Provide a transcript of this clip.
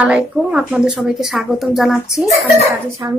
আলাইকুম, আপনাদের সবাইকে স্বাগতম জানাচ্ছি। আমি কাজী।